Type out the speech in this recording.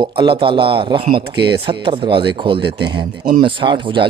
अल्लाह ताला रहमत के 70 दरवाजे खोल देते हैं। उनमें 60 हुजाज।